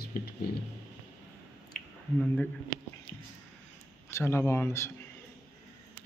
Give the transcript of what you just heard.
నంది చాలా బాగుంది అసలు.